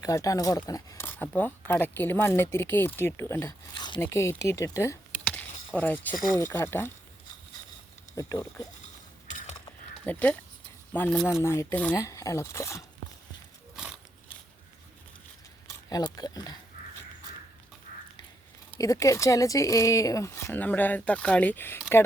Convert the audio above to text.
കാട്ടാണ് കൊടുക്കണത്. അപ്പോൾ കടക്കിൽ മണ്ണിത്തിരി കയറ്റിയിട്ടു കണ്ട, അങ്ങനെ കയറ്റിയിട്ടിട്ട് കുറച്ച് കോഴിക്കാട്ടം ഇട്ട് കൊടുക്കുക. എന്നിട്ട് മണ്ണ് നന്നായിട്ട് ഇങ്ങനെ ഇളക്കുക ഇളക്കുക. ഇതൊക്കെ ചില ഈ നമ്മുടെ തക്കാളി.